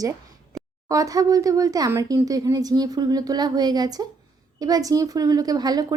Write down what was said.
যায়। কথা বলতে বলতে আমার কিন্তু এখানে ঝিঙে ফুলগুলো তোলা হয়ে গেছে। এবার ঝিঙে ফুলগুলোকে ভালো করে